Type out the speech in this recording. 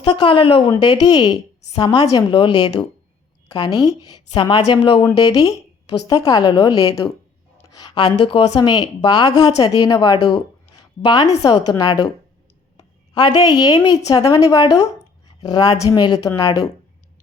పుస్తకాలలో ఉండేది సమాజంలో లేదు, కానీ సమాజంలో ఉండేది పుస్తకాలలో లేదు. అందుకోసమే బాగా చదివినవాడు బానిసవుతున్నాడు, అదే ఏమీ చదవనివాడు రాజ్యమేలుతున్నాడు.